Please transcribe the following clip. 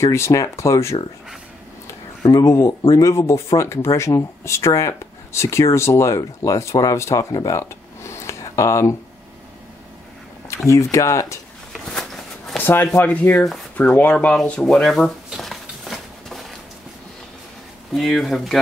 Security snap closure. Removable front compression strap secures the load. That's what I was talking about. You've got a side pocket here for your water bottles or whatever. You have